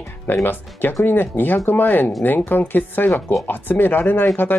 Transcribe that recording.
なります。逆にね、200万円年間決済額を集められない方